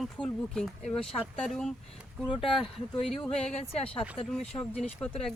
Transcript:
ফুল booking. এবার 7টা room পুরোটা তৈরিও হয়ে গেছে, আর 7টা রুমের সব জিনিসপত্র।